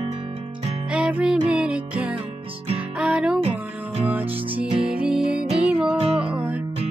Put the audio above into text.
Every minute counts. I don't wanna watch TV anymore.